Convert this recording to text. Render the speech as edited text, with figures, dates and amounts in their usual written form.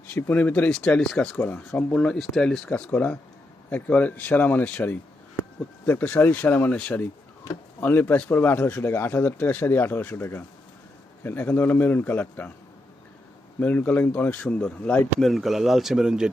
শিপনের ভিতরে স্টাইলিশ কাজ করা, সম্পূর্ণ স্টাইলিশ কাজ করা, একেবারে সেরা মানের শাড়ি। প্রত্যেকটা শাড়ি সেরা মানের শাড়ি। অনলি প্রাইস পড়বে 1800 টাকা। 8000 টাকা শাড়ি 1800 টাকা। এখন তো মেরুন কালারটা, মেরুন কালার কিন্তু অনেক সুন্দর, light maroon colour, লালচে মেরুন যেটা।